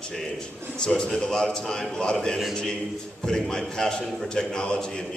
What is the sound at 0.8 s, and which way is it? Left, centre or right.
A man's voice, centre.